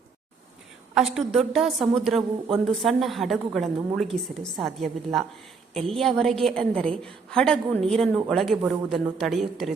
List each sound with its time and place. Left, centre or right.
0.9 s a woman's voice: centre